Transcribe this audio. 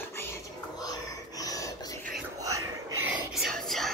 I need to drink water, but the drink water is outside.